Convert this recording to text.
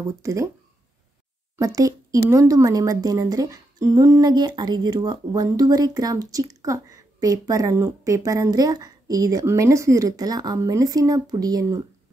ಆಗುತ್ತದೆ. ಮತ್ತು ಇನ್ನೊಂದು ಮನೆಮದ್ದೇನೆಂದರೆ, ನುಣ್ಣಗೆ ಅರಿದಿರುವ 1.5 ಗ್ರಾಮ್ ಚಿಕ್ಕ ಪೇಪರನ್ನು, ಪೇಪರ್ ಅಂದರೆ ಇದು ಮೆಣಸು ಇರುತ್ತಲ್ಲ, ಆ ಮೆಣಸಿನ ಪುಡಿಯನ್ನು.